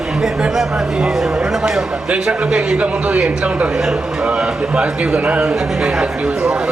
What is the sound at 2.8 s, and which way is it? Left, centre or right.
A man's voice, right.